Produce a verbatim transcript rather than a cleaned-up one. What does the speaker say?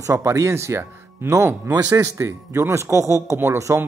su apariencia. No, no es este. Yo no escojo como los hombres.